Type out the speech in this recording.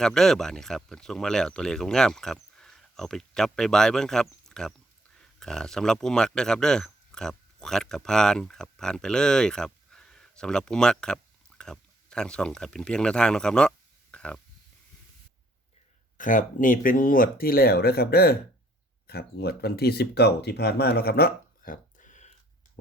ครับเด้อบาดนี้ครับเพิ่นส่งมาแล้วตัวเลขงามๆครับ เอาไปจับไปบายเบิ่งครับครับ สำหรับผู้มักเด้อครับเด้อครับคัดกับพานครับผ่านไปเลยครับ สำหรับผู้มักครับครับทางช่องครับเป็นเพียงแนวทางเนาะครับเนาะครับ ครับนี่เป็นงวดที่แล้วนะครับเด้อ ครับงวดวันที่19ที่ผ่านมาเนาะครับเนาะครับ